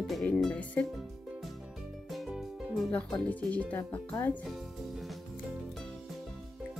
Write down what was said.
عين العسل، والآخر اللي تيجي طبقات.